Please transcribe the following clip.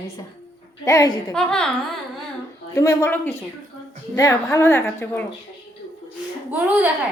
দেখাইছি তো। তুমি বলো কিছু, দেখ ভালো দেখাচ্ছে, বলো। গরু দেখায়।